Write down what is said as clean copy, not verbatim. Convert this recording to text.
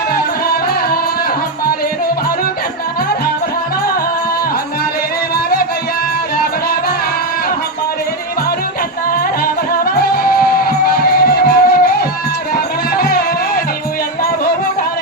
అమ్మాలేను వారు కన్నా రామ రామ. అమ్మాలేని వారు కన్నా రామ రామ. నీవు ఎల్లా.